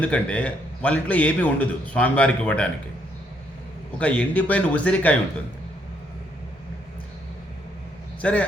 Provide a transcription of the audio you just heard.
ఎందుకంటే వాళ్ళ ఇంట్లో ఏమీ ఉండదు స్వామివారికి ఇవ్వడానికి. ఒక ఎండిపోయిన ఉసిరికాయ ఉంటుంది. సరే.